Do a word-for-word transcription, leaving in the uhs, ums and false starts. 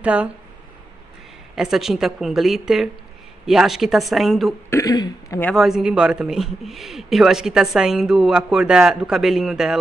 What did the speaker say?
Essa tinta com glitter. E acho que tá saindo... A minha voz indo embora também. Eu acho que tá saindo a cor da, do cabelinho dela.